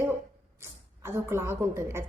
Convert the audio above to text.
అదొకలాగా ఉంటుంది. అది.